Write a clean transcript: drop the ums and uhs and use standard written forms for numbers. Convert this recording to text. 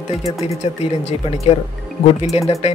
തിരിച്ചെത്തി രഞ്ജി പണിക്കർ. ഗുഡ്വിൽ.